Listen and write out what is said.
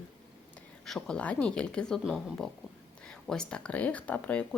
Шоколадні тільки з одного боку. Ось та крихта, про яку